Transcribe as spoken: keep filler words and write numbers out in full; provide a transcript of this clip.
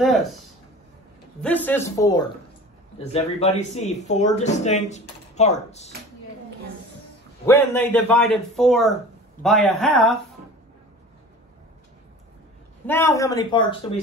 This? This is four. Does everybody see four distinct parts? Yes. When they divided four by a half, now how many parts do we